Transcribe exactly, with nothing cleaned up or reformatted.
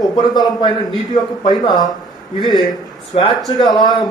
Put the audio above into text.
ఉపరితలం పైన, నీటి యొక్క పైన ఇవి స్వేచ్ఛగా అలా.